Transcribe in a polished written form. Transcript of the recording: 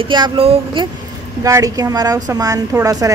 थी आप लोगों के गाड़ी के हमारा सामान थोड़ा सा।